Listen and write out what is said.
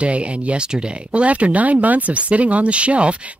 Day and yesterday. Well, after 9 months of sitting on the shelf,